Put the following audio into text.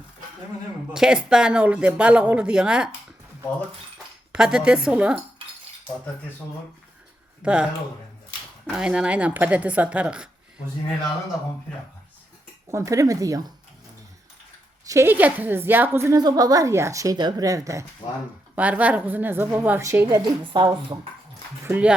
Hemen hemen bak. Kestane olur diye, balık olur diyorsun ha. Balık, Patates olur. Patates olur. Da. Güzel olur hem de. Aynen patates atarık. Kuzineli alın da kumpir yaparız. Kumpiri mi diyorsun? Şeyi getiririz ya, kuzine zoba var ya şeyde öbür evde. Var mı? Var var, kuzine zoba var, şey verdiydi sağ olsun. Fulya.